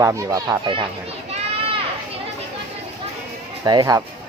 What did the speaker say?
ว่ามีว่าพาไปทางนั้น ใช่ครับ